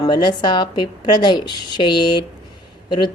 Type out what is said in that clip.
मनसापि प्रदर्शयेत्।